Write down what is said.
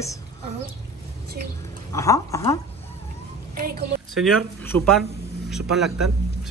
Ajá, sí. Ajá, ajá. Ey, ¿cómo? Señor, su pan lactal.